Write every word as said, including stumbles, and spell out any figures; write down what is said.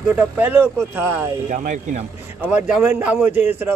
পেল কোথায়? জামাইয়ের কি নাম? আমার জামাইয়ের নাম হচ্ছে এসরা।